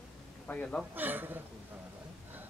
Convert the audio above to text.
Apague el. Acuérdate que los juntabas, ¿vale?